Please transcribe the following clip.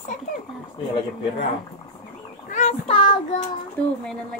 Ini yang lagi viral. Astaga. Tuh mainan lagi.